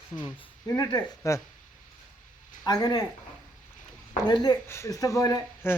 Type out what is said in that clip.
എന്നിട്ട് അങ്ങനെ നെല്ല് ഇഷ്ടംപോലെ.